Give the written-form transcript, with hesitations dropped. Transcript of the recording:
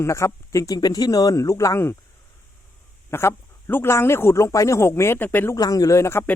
นะครับ จริง ๆ เป็นที่เนินลูกลัง นะครับ ลูกลังเนี่ยขุดลงไปเนี่ย6 เมตรยังเป็นลูกลังอยู่เลยนะครับเป็น